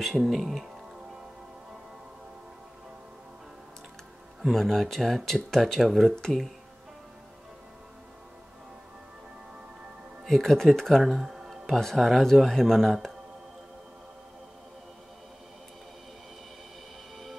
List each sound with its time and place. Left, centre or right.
0.0 s speech: centre
4.5 s speech: centre
10.2 s speech: centre
11.6 s speech: centre